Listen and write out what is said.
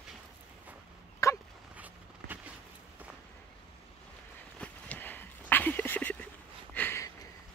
Komm.